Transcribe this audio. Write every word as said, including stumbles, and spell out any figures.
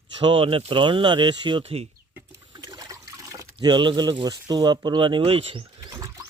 છ અને ત્રણના રેશિયોથી જે અલગ અલગ વસ્તુ વાપરવાની હોય છે.